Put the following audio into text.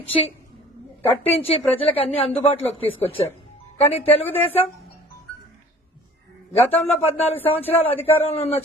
కట్టించి ప్రజలకు అన్ని అందుబాటులోకి తీసుకొచ్చారు. కానీ తెలుగుదేశం గతంలో 14 సంవత్సరాలు అధికారంలో ఉన్న